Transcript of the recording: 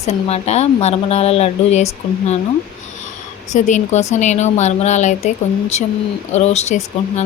అనమాట మరమరాల లడ్డు చేసుకుంటున్నాను. సో దీనికోసం నేను మరమరాలు అయితే కొంచెం రోస్ట్ చేసుకుంటున్నాను.